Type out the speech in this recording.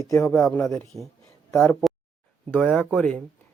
দিতে হবে আপনাদেরকে। তারপর দয়া করে।